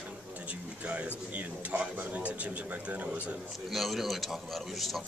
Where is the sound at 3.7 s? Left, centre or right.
Centre.